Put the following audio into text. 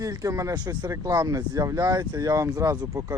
Тільки в мене щось рекламне з'являється, я вам зразу покажу.